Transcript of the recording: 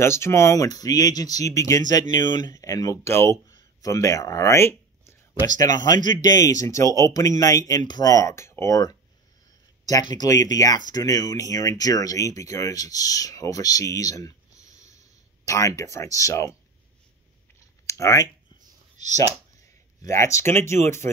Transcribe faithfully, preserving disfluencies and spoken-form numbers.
Does tomorrow when free agency begins at noon, and we'll go from there, all right? Less than a hundred days until opening night in Prague, or technically the afternoon here in Jersey, because it's overseas and time difference, so. All right? So, that's gonna do it for